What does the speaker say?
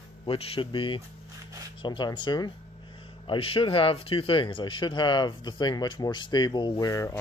which should be sometime soon, I should have two things. I should have the thing much more stable where